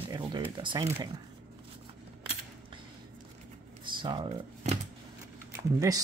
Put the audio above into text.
It'll do the same thing. So this